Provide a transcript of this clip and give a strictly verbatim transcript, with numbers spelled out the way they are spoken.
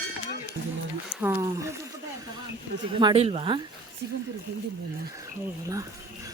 ಹಾಂ, ಮಾಡಿಲ್ವಾ? ಸಿಗಂದೂರು ಬಂದಿಲ್ವಲ್ಲ? ಹೌದಲ್ಲ.